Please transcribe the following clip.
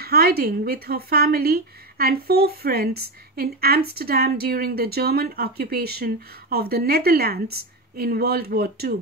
Hiding with her family and four friends in Amsterdam during the German occupation of the Netherlands in World War II.